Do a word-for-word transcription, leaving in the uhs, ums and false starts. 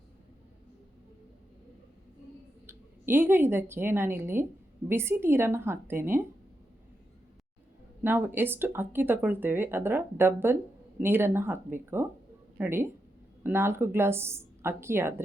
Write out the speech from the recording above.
ಈಗ ಇದಕ್ಕೆ ನಾನಿಲ್ಲಿ ಬಿಸಿ ನೀರನ್ನು ಹಾಕ್ತೇನೆ. ನಾವು ಎಷ್ಟು ಅಕ್ಕಿ ತಗೊಳ್ತೇವೆ ಅದರ ಡಬ್ಬಲ್ ನೀರನ್ನು ಹಾಕಬೇಕು. ನೋಡಿ, ನಾಲ್ಕು ಗ್ಲಾಸ್ ಅಕ್ಕಿ ಆದರೆ.